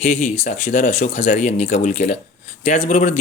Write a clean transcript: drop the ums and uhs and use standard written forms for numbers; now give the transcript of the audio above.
हेही साक्षीदार अशोक हजारे यांनी कबूल केलं. त्याचबरोबर.